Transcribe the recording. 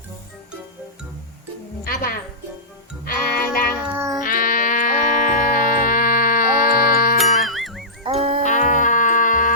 อาปาก อาดังอา อา